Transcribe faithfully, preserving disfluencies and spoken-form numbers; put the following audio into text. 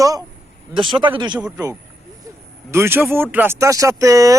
দেড়শো থেকে দুইশো ফুট রোড, দুইশো ফুট রাস্তার সাথে।